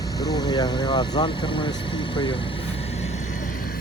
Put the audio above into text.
Другий агрегат з анкерною стійкою.